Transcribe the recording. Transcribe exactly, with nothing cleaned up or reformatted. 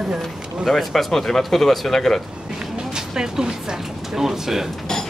Давайте посмотрим, откуда у вас виноград? Турция. Турция.